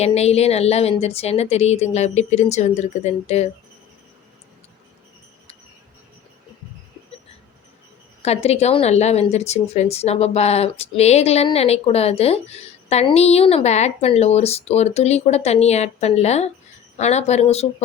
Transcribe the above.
எண்ணெயிலே நல்லா வெந்துருச்சு. என்ன தெரியுதுங்களா எப்படி பிரிஞ்சு வந்திருக்குதுன்ட்டு? கத்திரிக்காவும் நல்லா வெந்துருச்சுங்க ஃப்ரெண்ட்ஸ். நம்ம வேகலைன்னு நினைக்கக்கூடாது. தண்ணியும் நம்ம ஆட் பண்ணல, ஒரு துளி கூட தண்ணி ஆட் பண்ணல. ஆனால் பாருங்கள், சூப்பர்.